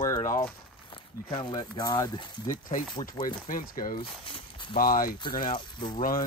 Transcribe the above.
Square it off. You kind of let God dictate which way the fence goes by figuring out the run.